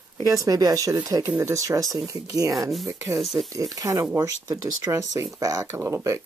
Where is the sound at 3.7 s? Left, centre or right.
Right.